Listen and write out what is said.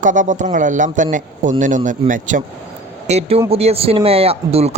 കഥാപാത്രങ്ങളെല്ലാം തന്നെ ഒന്നിനൊന്ന് മെച്ചം. ഏറ്റവും പുതിയ സിനിമയായ ദുൽഖർ.